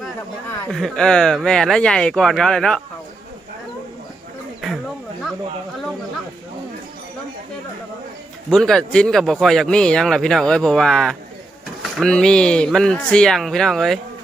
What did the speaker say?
เออ แม่นแล้ว ใหญ่ก่อนเขาเลยเนาะ เอาลงแล้วเนาะ เอาลงแล้วเนาะ ลงเทโลดแล้วบ่ บุญกฐินก็บ่ค่อยอยากมีหยังล่ะพี่น้องเอ้ย เพราะว่ามันส่ຽງพี่น้องเอ้ย